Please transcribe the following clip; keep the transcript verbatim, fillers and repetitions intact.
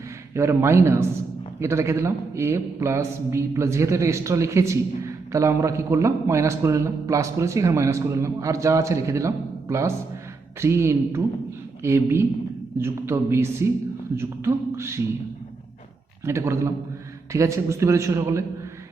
এবারে মাইনাস এটা রেখে দিলাম, এ plus B plus, যেহেতু এটা এক্সট্রা লিখেছি তাহলে আমরা কি করলাম? মাইনাস করে নিলাম। প্লাস করেছি, এখানে মাইনাস করে নিলাম, আর যা আছে রেখে দিলাম, plus three into A B যুক্ত বিসি যুক্ত সি, এটা করে দিলাম। ঠিক আছে, বুঝতে পেরেছো সকলে?